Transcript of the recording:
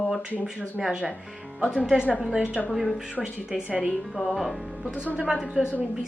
czyimś rozmiarze. O tym też na pewno jeszcze opowiemy w przyszłości w tej serii, bo to są tematy, które są mi bliskie.